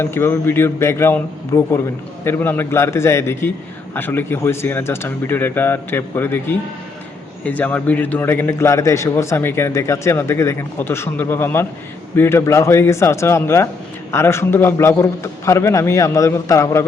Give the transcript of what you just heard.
কীভাবে ভিডিওর background blow করবেন। এরপর আমরা গ্যালারিতে যাই দেখি আসলে কি হয়েছে কিনা। জাস্ট আমি ভিডিওটা একটা ট্যাপ করে দেখি। এই যে আমার ভিডিওর দুটোটা কিন্তু গ্যালারিতে এসে পড়ছে। আমি এখানে দেখাচ্ছি আপনাদেরকে, দেখেন কত সুন্দরভাবে আমার ভিডিওটা ব্লার হয়ে গেছে। আচ্ছা, আমরা আরও সুন্দরভাবে ব্লার করতে পারবেন। আমি আপনাদের মতো তাড়াহুড়া।